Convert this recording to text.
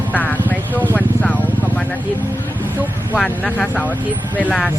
ตากในช่วงวันเสาร์กับวันอาทิตย์ทุกวันนะคะเสาร์อาทิตย์เวลา